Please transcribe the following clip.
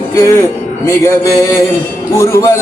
மிகவே உருவ.